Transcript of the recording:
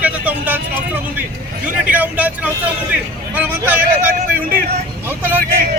ఐక్యతతో ఉండాల్సిన అవసరం ఉంది, యూనిటీగా ఉండాల్సిన అవసరం ఉంది. మనమంతా ఏకతాటిపై ఉండి అవతలకి.